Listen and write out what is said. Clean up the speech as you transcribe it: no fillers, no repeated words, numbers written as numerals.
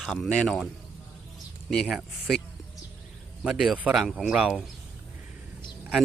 ำแน่นอน นี่ครับฟิก มะเดื่อฝรั่งของเรา อัน